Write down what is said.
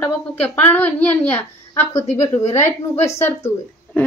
બાપુ કે પાણ હોય ને ન્યા ન્યા આખું દી બેઠું હોય, રાતનું બસ સરતું હોય.